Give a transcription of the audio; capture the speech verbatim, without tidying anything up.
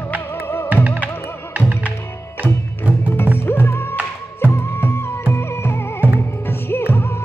술 한잔에.